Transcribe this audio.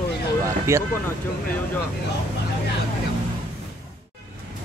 và tiết.